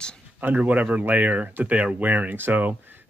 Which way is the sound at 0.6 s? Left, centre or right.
Right.